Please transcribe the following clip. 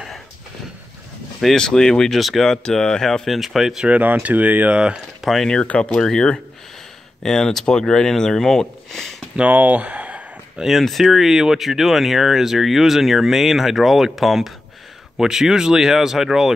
Basically, we just got a half-inch pipe thread onto a Pioneer coupler here, and it's plugged right into the remote. Now, in theory, what you're doing here is you're using your main hydraulic pump, which usually has hydraulic